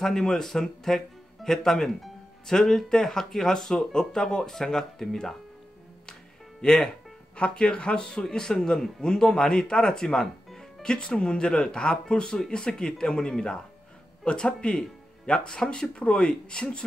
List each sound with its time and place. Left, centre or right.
0.0 s speech: centre
6.6 s speech: centre
7.3 s a man's voice: left